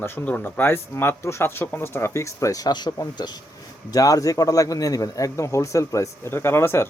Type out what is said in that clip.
সুন্দর ওড়না। প্রাইস মাত্র 750 টাকা, ফিক্সড প্রাইস 750। যার যে কটা লাগবে নিয়ে নেবেন, একদম হোলসেল প্রাইস। এটার কালার আছে আর?